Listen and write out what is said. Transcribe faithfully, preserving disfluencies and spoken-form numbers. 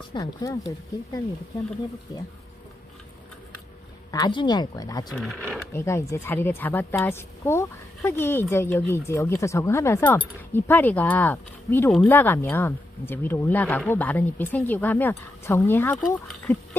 않고요. 이렇게 일단 이렇게 한번 해볼게요. 나중에 할 거야. 나중에. 얘가 이제 자리를 잡았다 싶고 흙이 이제 여기 이제 여기서 적응하면서 이파리가 위로 올라가면 이제 위로 올라가고 마른 잎이 생기고 하면 정리하고 그때.